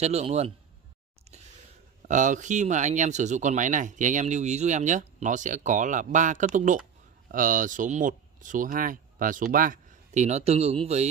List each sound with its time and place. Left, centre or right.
0.0 s speech: right
2.0 s speech: right